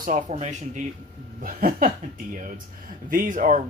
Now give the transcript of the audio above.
Saw formation diodes. These are